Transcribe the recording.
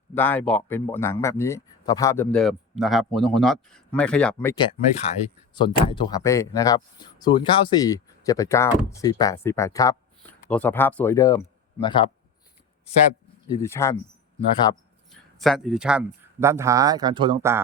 ได้เบาะเป็นเบาะหนังแบบนี้สภาพเดิมๆนะครับ หัวนงหัวน็อตไม่ขยับไม่แกะไม่ขายสนใจโทรหาเป้นะครับ 094 789 4848 ครับ รถสภาพสวยเดิมนะครับ Z Edition นะครับ Z Edition ด้านท้ายการชนต่างๆ